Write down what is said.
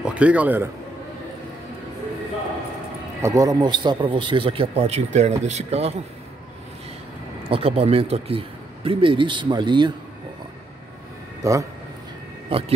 Ok, galera? Agora mostrar para vocês aqui a parte interna desse carro. O acabamento aqui, primeiríssima linha, tá? Aqui.